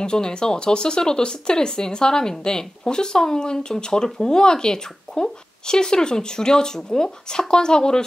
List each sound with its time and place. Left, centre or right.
0.0 s speech: left